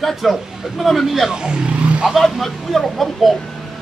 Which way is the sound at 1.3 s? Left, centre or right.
Right.